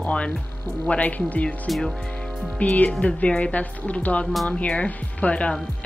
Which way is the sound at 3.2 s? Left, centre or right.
Left.